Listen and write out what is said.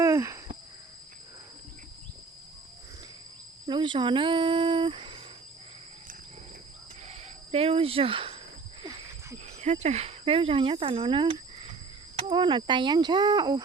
Lub zos na, peb lub zos, peb lub zos nyob tom no na. Ua no tais nyob ntsab ua.